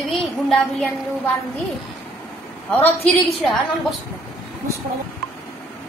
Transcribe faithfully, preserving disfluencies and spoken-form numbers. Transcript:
ଗୁଣ୍ଡା ବିରିୟାନୀ ଯୋଉ ବାରନ୍ତି। ଆଉ ରଥିରେ କିଛି ନହେଲେ ବସ ବସ।